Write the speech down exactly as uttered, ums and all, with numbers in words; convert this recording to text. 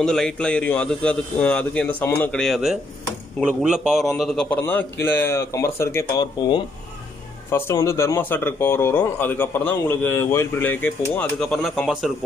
வந்து லைட்லாம் எரியும். அதுக்கு அதுக்கு அதுக்கு எந்த சம்மந்தம் கிடையாது. உங்களுக்கு உள்ள பவர் வந்ததுக்கப்புறம் தான் கீழே கம்ப்ரஸருக்கே பவர் போகும். ஃபஸ்ட்டு வந்து தெர்மாஸ்டாட்டருக்கு பவர் வரும், அதுக்கப்புறம் தான் உங்களுக்கு ஓயில் ரிலேக்கே போகும், அதுக்கப்புறம் தான் கம்ப்ரஸருக்கு.